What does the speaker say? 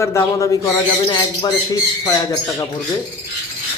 দামাদামি করা যাবে না, একবারে ফিক্স 6000 টাকা পড়বে।